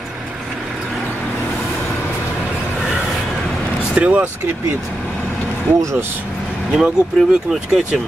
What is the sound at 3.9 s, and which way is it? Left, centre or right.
Speech, centre.